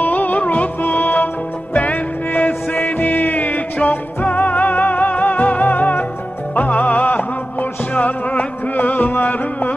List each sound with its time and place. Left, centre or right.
0.0 s music: left